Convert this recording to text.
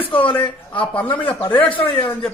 తీసుకోవాలి, ఆ పనుల మీద పర్యవేక్షణ చేయాలని చెప్పి.